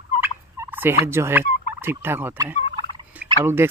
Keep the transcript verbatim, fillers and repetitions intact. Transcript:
सेहत जो है ठीक ठाक होता है। आप लोग देख।